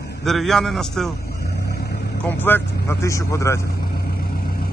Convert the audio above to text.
Дерев'яний настил. Комплект на 1000 квадратів.